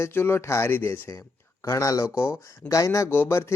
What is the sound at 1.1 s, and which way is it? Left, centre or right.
Speech, left.